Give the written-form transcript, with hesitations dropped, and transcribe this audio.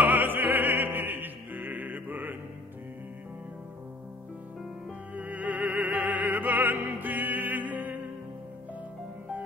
Selig neben dir, neben dir.